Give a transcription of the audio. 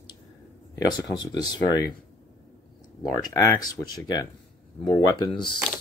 He also comes with this very large axe, which again, more weapons.